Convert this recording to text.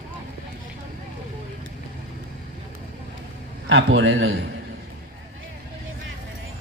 โปรได้เลย